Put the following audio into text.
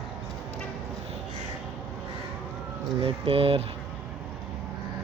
লেকের।